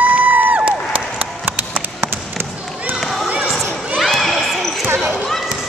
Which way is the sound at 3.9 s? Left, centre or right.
Centre.